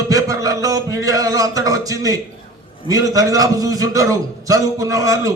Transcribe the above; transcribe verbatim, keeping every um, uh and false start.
పేపర్లలో, మీడియాలలో అంతటా వచ్చింది. మీరు దరిదాపు చూసి ఉంటారు, చదువుకున్న వాళ్ళు.